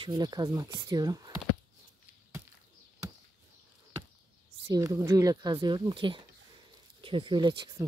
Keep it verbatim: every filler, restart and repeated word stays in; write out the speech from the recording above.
Şöyle kazmak istiyorum. Sivri ucuyla kazıyorum ki köküyle çıksın.